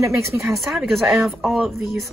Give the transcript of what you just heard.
And it makes me kind of sad because I have all of these